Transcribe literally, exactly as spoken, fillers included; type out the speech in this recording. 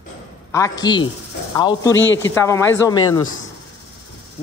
Aqui, a alturinha que tava mais ou menos.